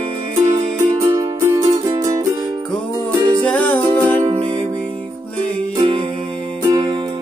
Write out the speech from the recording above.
ကိုရမ်းနေပြီလေရဲ့။